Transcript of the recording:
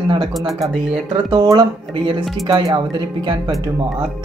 നടക്കുന്ന കഥയെ എത്രത്തോളം റിയലിസ്റ്റിക്കായി അവതരിപ്പിക്കാൻ പറ്റുമോ.